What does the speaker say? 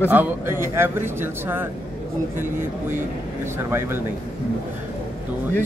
अब ये एवरेज जलसा उनके लिए कोई सर्वाइवल नहीं, तो।